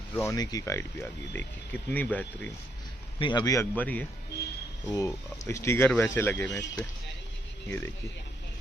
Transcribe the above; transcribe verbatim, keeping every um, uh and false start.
रोनी की काइट भी आ गई, देखिए कितनी बेहतरीन। नहीं अभी अकबर ही है, वो स्टिकर वैसे लगे हुए हैं इस पर, ये देखिए।